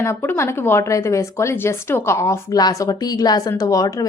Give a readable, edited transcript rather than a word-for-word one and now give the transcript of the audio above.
అయినప్పుడు మనకి వాటర్ అయితే వేసుకోవాలి. జస్ట్ ఒక హాఫ్ గ్లాస్, ఒక టీ గ్లాస్ అంత వాటర్.